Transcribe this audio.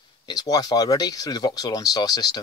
It's Wi-Fi ready through the Vauxhall OnStar system.